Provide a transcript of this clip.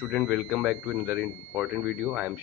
Student, welcome back to another important video. I am